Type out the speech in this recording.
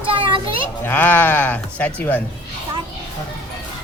નાગરિક. હા, સાચી વાત.